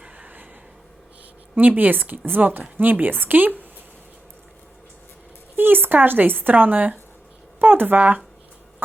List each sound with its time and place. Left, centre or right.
1.5 s a woman's voice: right
5.5 s a woman's voice: right